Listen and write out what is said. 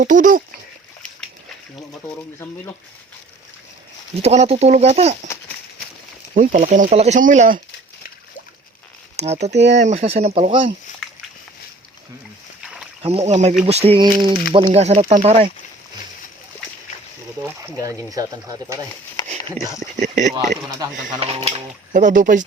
Tudok. Yung maturog ni Samuel oh. Dito ka natutulog ata. Uy, palaki ng palaki Samuel ah. Ata ti mas kasi ng palukan. Hamo nga may ibus ti balinggasan at tan pare. Lugo do. Gana din sa tan sa ate pare. Tuwa ko na hanggang kano. Ata do pa.